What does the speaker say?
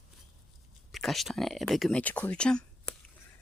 Birkaç tane ebe gümeci koyacağım.